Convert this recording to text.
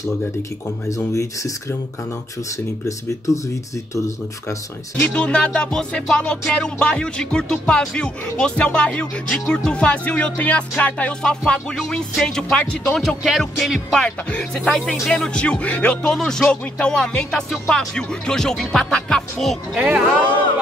Logado aqui com mais um vídeo, se inscreva no canal, ative o sininho para receber todos os vídeos e todas as notificações. Que do nada você falou que era um barril de curto pavio. Você é um barril de curto vazio e eu tenho as cartas. Eu só fagulho um incêndio, parte de onde eu quero que ele parta. Cê tá entendendo, tio? Eu tô no jogo, então aumenta seu pavio, que hoje eu vim pra tacar fogo. É.